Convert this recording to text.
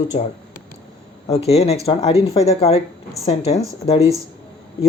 Future. Okay, next one, identify the correct sentence, that is.